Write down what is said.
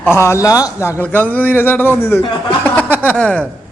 അല്ല, ഞങ്ങൾക്കത് സീരിയസ് ആയിട്ട് തോന്നിയത്.